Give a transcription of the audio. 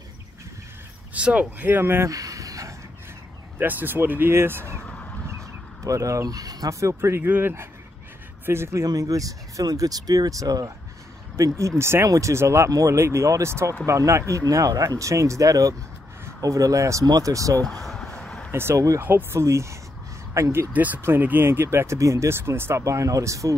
So, yeah, man, that's just what it is. But I feel pretty good. Physically, I'm feeling good spirits. Been eating sandwiches a lot more lately. All this talk about not eating out, I can change that up over the last month or so. And so we hopefully I can get disciplined again, get back to being disciplined, stop buying all this food.